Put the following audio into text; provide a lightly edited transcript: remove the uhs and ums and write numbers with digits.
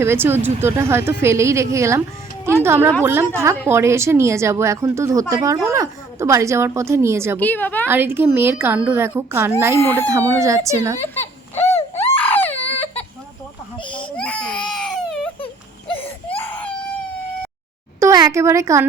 ভেবেছি ওর জুতোটা হয়তো ফেলেই রেখে গেলাম, কিন্তু আমরা বললাম থাক পরে এসে নিয়ে যাব, এখন তো ধরতে পারবো না, তো বাড়ি যাওয়ার পথে নিয়ে যাব। আর এদিকে মেয়ের কাণ্ড দেখো, কান্নাই মোটে থামানো যাচ্ছে না। তো একেবারে কান্না।